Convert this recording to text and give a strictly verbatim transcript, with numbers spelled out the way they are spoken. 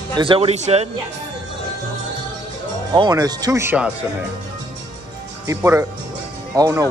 Is that what he said? Yes. Oh, and there's two shots in there. He put a, oh no.